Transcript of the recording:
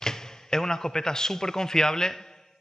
Es una escopeta súper confiable.